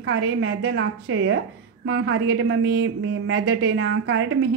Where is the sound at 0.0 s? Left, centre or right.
Right.